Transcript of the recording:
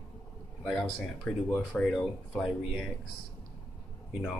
Like I was saying, Pretty Boy Fredo, Flight Reacts. You know,